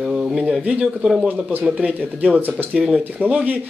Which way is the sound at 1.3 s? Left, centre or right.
Right.